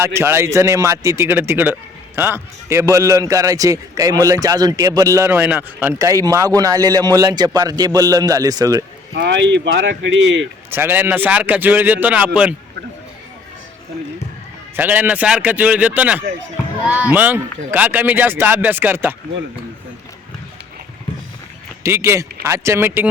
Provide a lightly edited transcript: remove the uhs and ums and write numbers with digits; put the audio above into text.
खेळायचं नाही माती तिकडं तिकडं. हां, टेबल लर्न करायचे. काही मुलांचे अजून टेबल लर्न व्हायना आणि काही मागून आलेल्या मुलांचे पार टेबल लर्न झाले सगळे. आई बारा खडी. सगळ्यांना सारखाच वेळ देतो ना आपण? सगळ्यांना सारखाच वेळ देतो ना? मग का कमी जास्त अभ्यास करता? ठीक आहे, आजच्या मीटिंग.